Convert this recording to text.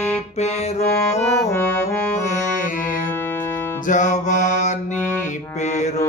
पे रोए, जवानी पे।